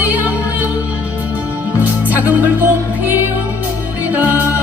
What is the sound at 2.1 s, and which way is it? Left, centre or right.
Music, centre.